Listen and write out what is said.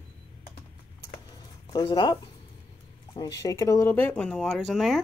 Close it up. I shake it a little bit when the water's in there.